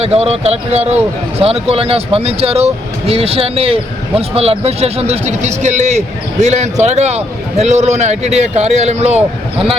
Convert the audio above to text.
గౌరవ కలెక్టర్ గారు సానుకూలంగా స్పందించారు. ఈ విషయాన్ని మున్సిపల్ అడ్మినిస్ట్రేషన్ దృష్టికి తీసుకెళ్లి వీలైన త్వరగా నెల్లూరులోని ఐటీడీఏ కార్యాలయంలో అన్నా